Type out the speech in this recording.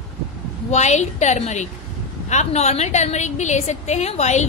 Wild turmeric, आप normal turmeric भी ले सकते हैं, वाइल्ड।